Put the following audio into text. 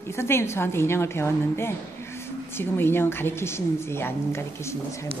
이 선생님 저한테 인형을 배웠는데 지금은 인형을 가리키시는지 안 가리키시는지 잘.